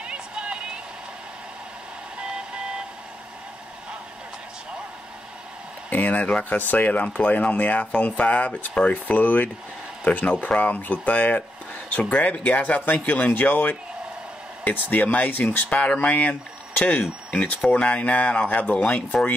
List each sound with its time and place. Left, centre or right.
0.0 s vehicle: centre
2.1 s vehicle: right
5.9 s speech: left